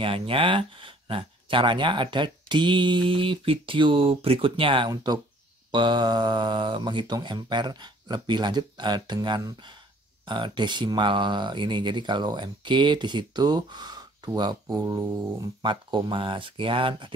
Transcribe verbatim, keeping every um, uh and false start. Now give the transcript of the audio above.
Nah, caranya ada di video berikutnya untuk eh, menghitung ampere lebih lanjut eh, dengan eh, desimal ini. Jadi kalau M G di situ dua puluh empat, sekian tadi.